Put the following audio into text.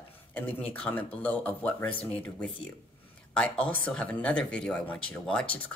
And leave me a comment below of what resonated with you. I also have another video I want you to watch. It's